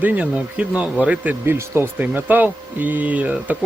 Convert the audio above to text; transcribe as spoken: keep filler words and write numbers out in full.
Необхідно варити більш товстий метал і також.